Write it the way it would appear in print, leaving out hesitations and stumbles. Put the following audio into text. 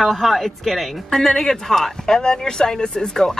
How hot it's getting. And then it gets hot. And then your sinuses go